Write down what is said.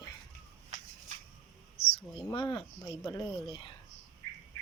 สวยมากใบเบ้อเร่อเลย